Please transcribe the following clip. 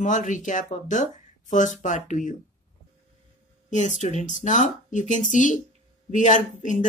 Small recap of the first part to you. Yes, students, now you can see we are in the